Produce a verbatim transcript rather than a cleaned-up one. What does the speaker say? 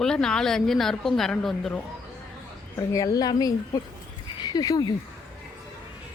நாலு அஞ்சு நறுப்பும் கரண்ட் வந்துடும். பாருங்க, எல்லாமே இப்போ. ஐயோ.